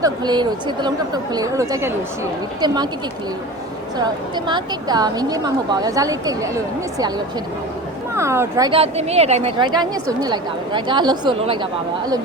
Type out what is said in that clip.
တုတ်ကလေးတို့ခြေသလုံးတုတ်တုတ်ကလေးတို့အဲ့လိုကြိုက်တဲ့လူရှိတယ်လေတင်မကိတ်ကိတ်ကလေးတို့ဆိုတော့တင်မကိတ်တာမင်းကြီးမှမဟုတ်ပါဘူးယောက်ျားလေးကိတ်လည်းအဲ့လိုညှစ်စရာလေးပဲဖြစ်နေမှာပါ။အမတော့ director တင်ပေးတဲ့အတိုင်းပဲ director ညှစ်ဆိုညှစ်လိုက်တာပဲ director လှုပ်ဆိုလှုပ်လိုက်တာပါပဲအဲ့လို။